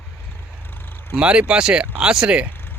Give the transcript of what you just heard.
મારી પાસે આશરે